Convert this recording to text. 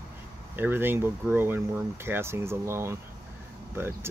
Everything will grow in worm castings alone, but